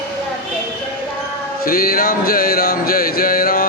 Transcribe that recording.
Shri Ram Jai Ram Jai Jai Ram.